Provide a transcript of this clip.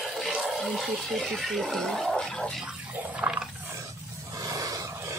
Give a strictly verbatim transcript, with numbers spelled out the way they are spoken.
And she pretty pretty.